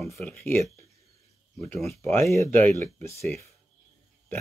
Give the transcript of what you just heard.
Vergeet, moet ons baie duidelik besef.